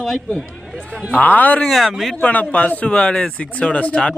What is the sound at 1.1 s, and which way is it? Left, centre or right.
Speech, left.